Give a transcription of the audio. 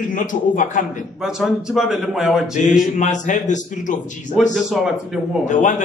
Not to overcome them. Ba tshwanetse ba be le moya wa Jesu. They must have the spirit of Jesus. Wo Jesu a ba fileng ona. The one.